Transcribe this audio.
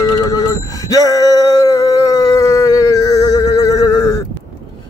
Yeah!